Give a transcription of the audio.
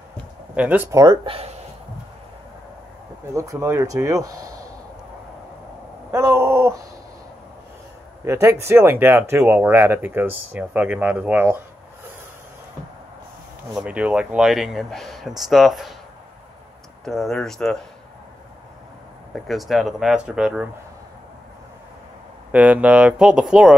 And this part, it may look familiar to you. Hello! Yeah, take the ceiling down too while we're at it because, you know, fucking might as well. Let me do like lighting and stuff. There's the, that goes down to the master bedroom. And I pulled the floor up.